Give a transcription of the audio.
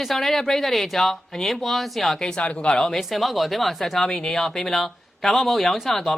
စတာနိုက်တက်ပရိသတ်တွေကြားအငြင်းပွားစရာကိစ္စတစ်ခုကတော့မေဆင်မောက်ကိုအသင်းမှာဆက်ထားပြီးနေရာပေးမလားဒါမှမဟုတ်ရောင်းချသွား